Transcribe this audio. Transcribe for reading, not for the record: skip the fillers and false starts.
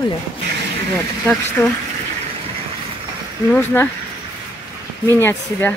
Вот, так что нужно менять себя.